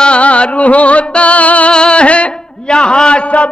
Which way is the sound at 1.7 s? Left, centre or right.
Left.